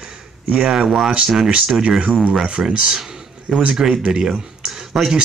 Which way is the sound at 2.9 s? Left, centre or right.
Centre.